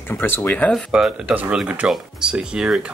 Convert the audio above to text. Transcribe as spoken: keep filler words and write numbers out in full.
compressor we have, but it does a really good job. See here, it